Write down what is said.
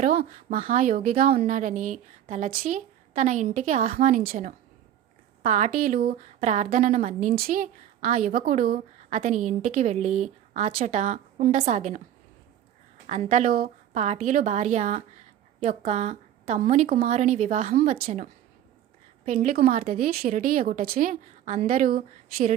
మహాయోగిగా ఉన్నాడని తలచి తన ఇంటికి ఆహ్వానించెను. పాటీలు ప్రార్థనను మన్నించి ఆ యువకుడు అతని ఇంటికి వెళ్ళి అచ్చట ఉండసాగెను. అంతలో పాటీలు భార్య యొక్క తమ్ముని కుమారుని వివాహం వచ్చెను. పెండ్లి కుమార్తెది షిరిడీ యగుటచే అందరూ షిరిడీ.